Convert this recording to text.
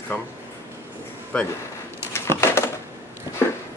Coming. Thank you.